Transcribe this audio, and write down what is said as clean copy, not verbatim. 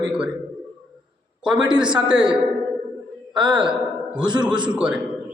করে, কমিটির সাথে হ্যাঁ ঘুষুর ঘুষুর করে।